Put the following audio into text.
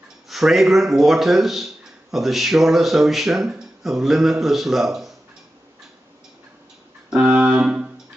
Fragrant waters of the shoreless ocean of limitless love.